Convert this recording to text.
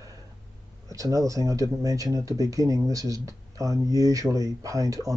That's another thing I didn't mention at the beginning. This is I usually paint on